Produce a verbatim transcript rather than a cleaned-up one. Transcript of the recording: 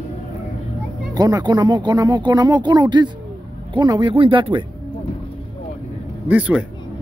Corner, corner, more, corner, more, corner, more, corner, Otis. Corner, we are going that way. This way.